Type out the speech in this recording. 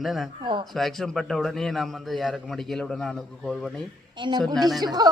So accident பட்ட உடனே நான் வந்து யாருக்கும் அடிக்கல, உடனே அனுக்கு கால் பண்ணி சொன்னேன்.